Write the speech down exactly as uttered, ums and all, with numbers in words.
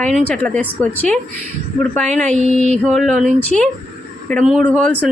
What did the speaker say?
పైనుంచి అట్లా తీసుకొచ్చి ఇప్పుడు పైన ఈ హోల్లో నుంచి ఇక్కడ మూడు హోల్స్.